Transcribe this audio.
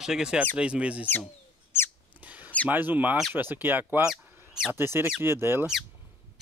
Chega a ser a 3 meses não. Mais um macho, essa aqui é a terceira cria dela.